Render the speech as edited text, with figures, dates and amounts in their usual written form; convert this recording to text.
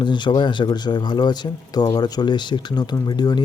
আছেন সবাই? আশা করি সবাই ভালো আছেন। তো আবারও চলে এসেছি একটি নতুন ভিডিও নিয়ে।